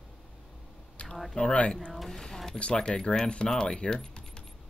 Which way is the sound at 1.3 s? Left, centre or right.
Left.